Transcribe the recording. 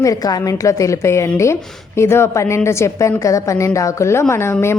మీరు కామెంట్లో తెలిపేయండి. ఇదో 12 చెప్పాను కదా, 12 ఆకుల్లో మేము.